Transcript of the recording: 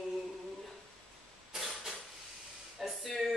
As soon